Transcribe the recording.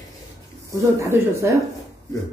벌써 다 드셨어요? 네.